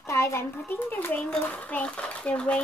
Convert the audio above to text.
Guys, I'm putting the rainbow thing, the